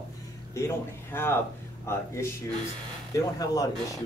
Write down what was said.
They don't have issues. They don't have a lot of issues.